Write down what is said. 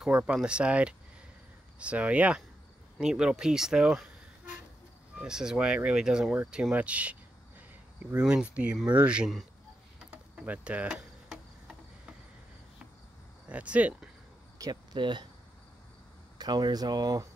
Corp on the side. So yeah, neat little piece though. This is why it really doesn't work too much. It ruins the immersion. But that's it. Kept the colors all